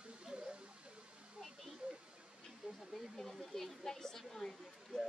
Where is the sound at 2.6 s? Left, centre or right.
Right.